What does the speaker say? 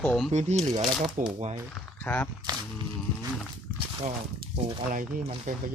ผม พื้นที่เหลือแล้วก็ปลูกไว้ ครับ ก็ปลูกอะไรที่มันเป็นประโยชน์